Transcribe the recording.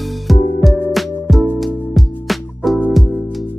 (no speech)